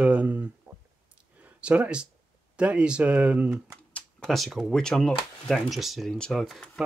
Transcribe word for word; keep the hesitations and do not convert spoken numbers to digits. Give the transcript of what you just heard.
Um, so that is that is um, classical, which I'm not that interested in. So, but.